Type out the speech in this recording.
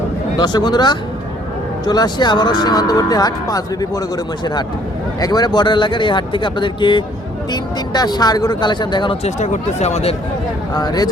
দর্শক বন্ধুরা, চলে আসছি আবারও সীমান্তবর্তী হাট, পাঁচবিবি পরে করে মহিষের হাট, একেবারে বর্ডার এলাকার এই হাট থেকে আপনাদেরকে তিনটা ষাঁড় গরুর কালেকশন দেখানোর চেষ্টা করতেছে আমাদের।